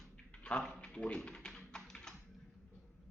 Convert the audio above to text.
닭, 오리.